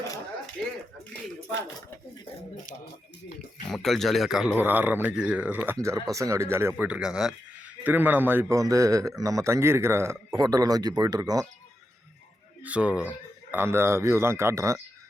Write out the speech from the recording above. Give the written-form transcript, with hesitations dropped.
மக்கள் ஜாலியாக காலைல ஒரு 6:30 மணிக்கு 5-6 பசங்க அப்படி ஜாலியாக போயிட்டுருக்காங்க. திரும்ப நம்ம இப்போ வந்து நம்ம தங்கி இருக்கிற ஹோட்டலை நோக்கி போயிட்டுருக்கோம். ஸோ அந்த வியூ தான் காட்டுறேன்.